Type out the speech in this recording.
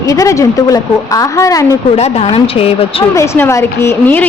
ఇతర జంతువులకు ఆహారాన్ని కూడా దానం చేయవచ్చు. వేసిన వారికి నీరు.